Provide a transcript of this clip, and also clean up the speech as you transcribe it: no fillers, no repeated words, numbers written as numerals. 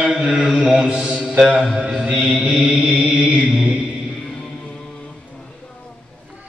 المستهزئين.